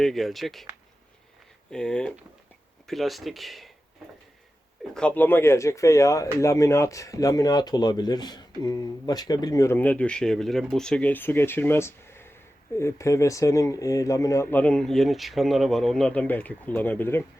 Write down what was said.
Gelecek. Plastik kaplama gelecek veya laminat olabilir. Başka bilmiyorum ne döşeyebilirim. Bu su geçirmez PVC'nin laminatların yeni çıkanları var. Onlardan belki kullanabilirim.